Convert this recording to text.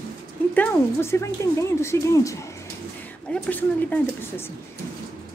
Então, você vai entendendo o seguinte, mas a personalidade da pessoa assim.